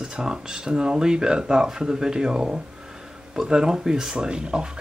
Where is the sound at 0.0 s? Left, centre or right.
Centre.